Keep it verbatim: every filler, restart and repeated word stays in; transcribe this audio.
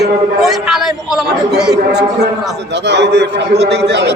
ওই আলেম ওলামাদের দিয়ে এই কমিশন গঠন করা হোক। দাদা, এই যে সাম্প্রতিক যে।